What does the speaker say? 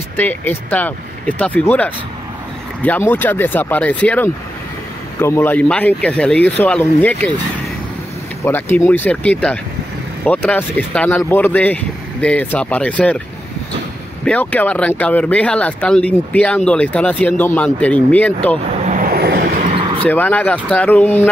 Estas figuras. Ya muchas desaparecieron, como la imagen que se le hizo a los ñeques, por aquí muy cerquita. Otras están al borde de desaparecer. Veo que a Barrancabermeja la están limpiando, le están haciendo mantenimiento. Se van a gastar una